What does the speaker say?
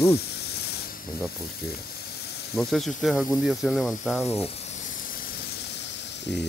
Luz, ¿verdad? Porque no sé si ustedes algún día se han levantado y